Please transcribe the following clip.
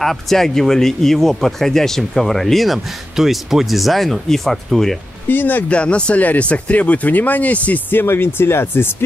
Обтягивали его подходящим ковролином, то есть по дизайну и фактуре. Иногда на Солярисах требует внимания система вентиляции.